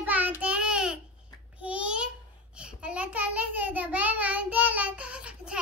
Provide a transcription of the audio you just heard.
पाते हैं। फिर अल्लाह ताला से दुआ मांगते हैं, अल्लाह।